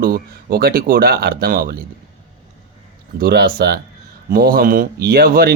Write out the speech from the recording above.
ఒకటి కూడా అర్థం అవ్వలేదు. దురాశ, మోహము ఎవరి.